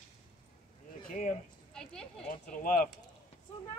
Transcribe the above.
Yeah, you can. I did hit One to the left. So now.